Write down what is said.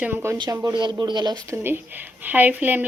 కొంచెం కొంచెం బుడగలు బుడగలు వస్తుంది. హై ఫ్లేమ్లో.